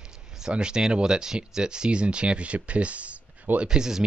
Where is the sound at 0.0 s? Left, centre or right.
Centre; by 3.4 s right.